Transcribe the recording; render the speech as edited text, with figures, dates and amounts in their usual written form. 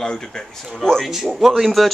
Load a bit. Sort of like what are the inverter